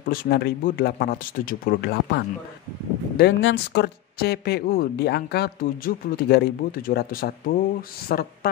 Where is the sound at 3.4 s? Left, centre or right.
Left.